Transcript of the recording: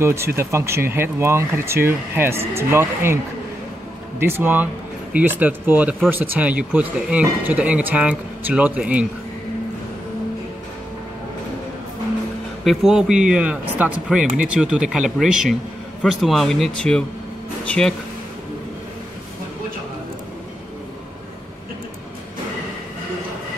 Go to the function head 1, head 2, heads to load ink. This one used for the first time you put the ink to the ink tank to load the ink. Before we start to print, we need to do the calibration. First one, we need to check.